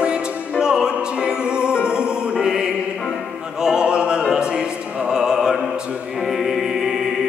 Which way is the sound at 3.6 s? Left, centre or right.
Centre.